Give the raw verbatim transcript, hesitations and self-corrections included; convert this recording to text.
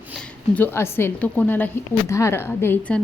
जो असेल तो कोणालाही उधार द्यायचा.